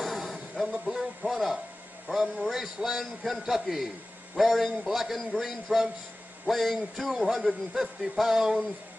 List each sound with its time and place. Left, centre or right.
0.0 s music: centre
2.0 s a man's voice: centre